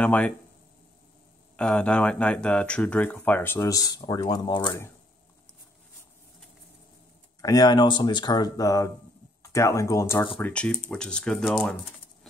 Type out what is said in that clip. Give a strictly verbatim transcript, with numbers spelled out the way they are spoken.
Dynamite, uh, Dynamite Knight, the True Dracofire. So there's already one of them already. And yeah, I know some of these cards, uh, Gatling Ghoul and Zark are pretty cheap, which is good though, and